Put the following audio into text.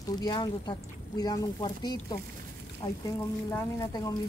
Estudiando, está cuidando un cuartito. Ahí tengo mi lámina, tengo mi